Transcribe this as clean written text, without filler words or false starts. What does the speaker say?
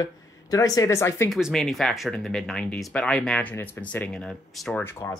Did I say this? I think it was manufactured in the mid-90s, but I imagine it's been sitting in a storage closet.